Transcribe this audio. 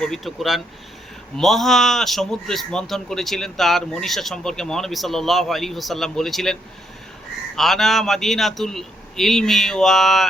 পবিত্র কোরআন মহাসমুদ্রে মন্থন করেছিলেন। তার মনীষা সম্পর্কে মহানবী সাল্লাল্লাহু আলাইহি ওয়াসাল্লাম বলেছিলেন, আনা মাদিনাতুল ইলমি ওয়া